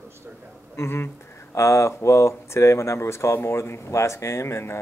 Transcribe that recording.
Well, today my number was called more than last game, and